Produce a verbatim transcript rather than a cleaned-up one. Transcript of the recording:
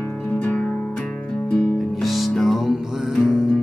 And you're stumbling.